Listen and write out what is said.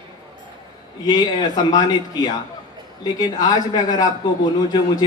ये सम्मानित किया। लेकिन आज मैं अगर आपको बोलूं जो मुझे।